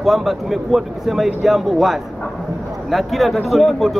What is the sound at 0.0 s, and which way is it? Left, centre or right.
Speech, centre.